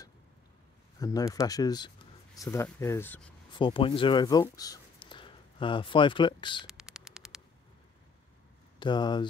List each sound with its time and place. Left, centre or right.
0.9 s speech: centre
3.5 s speech: left
6.7 s mouse: centre
8.7 s speech: centre